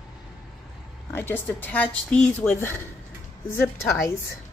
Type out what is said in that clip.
I just attach these with zip ties.